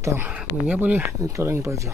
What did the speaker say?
Там мы не были, и туда не пойдем.